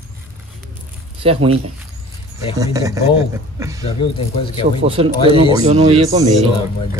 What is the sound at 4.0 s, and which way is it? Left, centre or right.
Speech, centre.